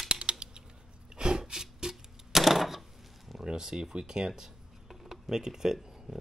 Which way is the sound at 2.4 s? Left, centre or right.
Centre.